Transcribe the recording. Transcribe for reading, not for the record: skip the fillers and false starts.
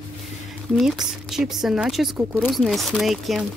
Микс, чипсы начос, кукурузные снеки.